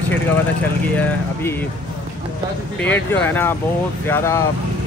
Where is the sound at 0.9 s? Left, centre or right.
Centre.